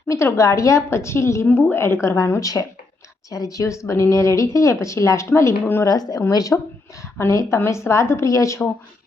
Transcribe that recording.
મિત્રો, ગાળ્યા પછી લીંબુ એડ કરવાનું છે. જ્યારે જ્યુસ બનીને રેડી થઈ જાય પછી લાસ્ટમાં લીંબુનો રસ ઉમેરજો અને તમે સ્વાદપ્રિય છો.